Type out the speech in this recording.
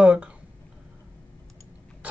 Luck.